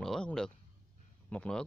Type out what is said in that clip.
Nửa cũng được, một nửa.